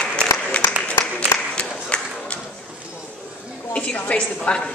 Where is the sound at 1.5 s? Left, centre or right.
Left.